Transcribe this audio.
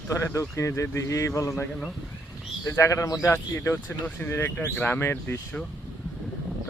উত্তরে দক্ষিণে যেদিকেই বলো না কেন, যে জায়গাটার মধ্যে আছি এটা হচ্ছে নরসিংদীর একটা গ্রামের দৃশ্য।